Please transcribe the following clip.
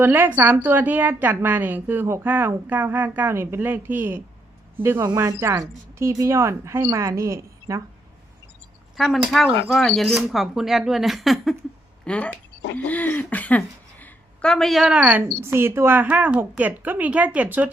ส่วนเลขสามตัวที่แอดจัดมาเนี่ยคือ65 69 59เนี่ยเป็นเลขที่ ดึงออกมาจากที่พี่ยอดให้มานี่เนาะ ถ้ามันเข้าก็อย่าลืมขอบคุณแอดด้วยนะ ก็ไม่เยอะนะสี่ตัว5 6 7ก็มีแค่7ชุด